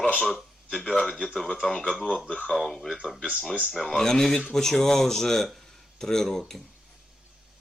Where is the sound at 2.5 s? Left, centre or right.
Centre.